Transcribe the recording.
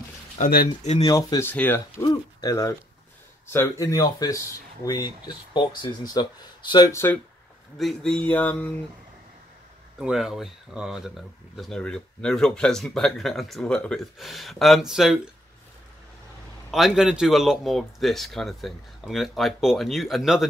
And then in the office here, ooh, hello. So in the office, we just boxes and stuff. So the where are we? Oh, I don't know. There's no real pleasant background to work with. So I'm going to do a lot more of this kind of thing. I bought another